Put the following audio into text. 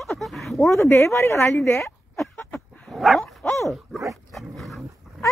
오늘도 네 마리가 난린데? 어? 어.